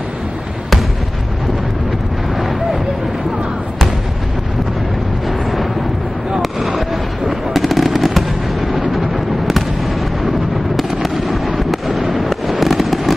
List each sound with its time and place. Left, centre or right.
7.2 s fireworks: centre
10.8 s fireworks: centre